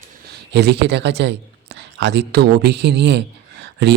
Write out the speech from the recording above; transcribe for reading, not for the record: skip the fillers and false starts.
এদিকে দেখা যায় আদিত্য অভিকে নিয়ে।